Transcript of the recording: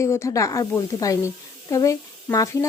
কথাটা আর বলতে পারিনি। তবে মাফিনা।